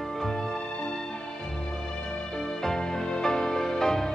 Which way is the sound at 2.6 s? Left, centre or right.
Centre.